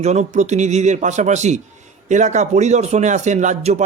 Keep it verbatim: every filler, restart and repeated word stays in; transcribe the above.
জনপ্রতিনিধিদের পাশাপাশি এলাকা পরিদর্শনে আসেন রাজ্যপাল।